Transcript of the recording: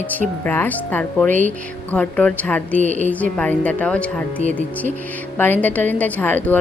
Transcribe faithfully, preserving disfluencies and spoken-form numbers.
নিয়েছি ব্রাশ, তারপরেই ঘরটর ঝাড় দিয়ে এই যে বারিন্দাটাও ঝাড় দিয়ে দিচ্ছি। বারিন্দা টারিন্দা ঝাড় দেওয়ার।